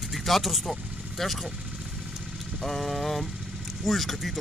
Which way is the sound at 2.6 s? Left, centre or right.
Centre.